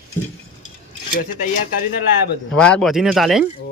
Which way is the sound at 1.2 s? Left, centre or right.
Left.